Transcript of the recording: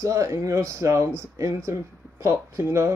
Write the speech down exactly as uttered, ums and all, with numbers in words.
Inserting yourselves into popular.